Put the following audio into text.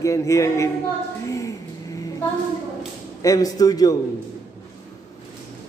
Again here in M Studio.